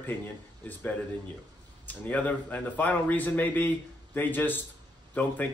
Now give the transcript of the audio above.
Opinion is better than you. And the final reason may be they just don't think